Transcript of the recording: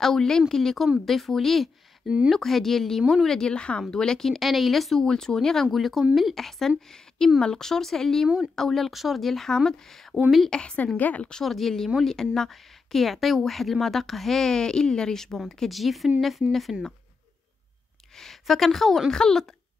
او لا يمكن لكم تضيفوا ليه النكهة ديال الليمون ولا ديال الحامض، ولكن أنا الا سولتوني غنقول لكم من الأحسن اما القشور تاع الليمون او لا القشور ديال الحامض، ومن الأحسن كاع القشور ديال الليمون لأن كيعطيو واحد المذاق هائل لريشبوند، كتجي فنه فنه فنه. فكنخلط.